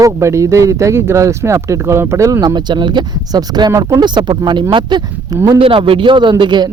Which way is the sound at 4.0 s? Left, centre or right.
Right.